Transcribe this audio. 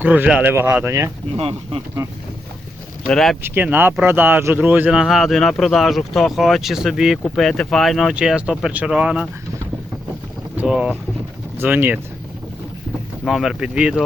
Кружляли багато, ні? Ну. Жеребчики на продажу, друзі, нагадую, на продажу. Хто хоче собі купити файного, чистого першерона, то дзвоніть. Номер під відео.